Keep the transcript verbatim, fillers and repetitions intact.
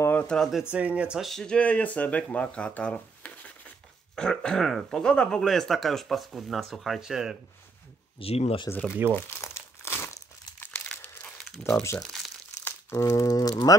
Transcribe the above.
Tradycyjnie coś się dzieje, Sebek ma katar. Pogoda w ogóle jest taka już paskudna, słuchajcie. Zimno się zrobiło. Dobrze. Mam.